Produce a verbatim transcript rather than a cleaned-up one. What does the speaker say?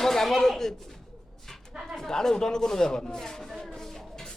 আমার আমার গাড়ি উঠানো কোনো ব্যাপার না।